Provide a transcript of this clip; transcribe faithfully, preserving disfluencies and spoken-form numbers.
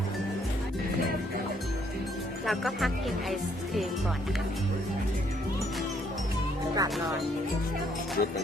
เราก็พักกินไอศครีมก่อนนะคะ อากาศร้อน